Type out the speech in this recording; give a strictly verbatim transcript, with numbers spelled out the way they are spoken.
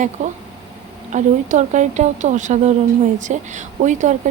দেখো, আর ওই তরকারিটাও তো অসাধারণ হয়েছে। ওই তরকারি।